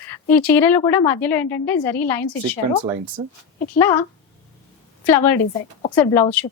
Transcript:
ఈ చీరలు కూడా మధ్యలో ఏంటంటే జరీ లైన్స్ ఇచ్చారు. Sequence lines. ఇట్లా ఫ్లవర్ డిజైన్. ఒకసారి బ్లౌజ్.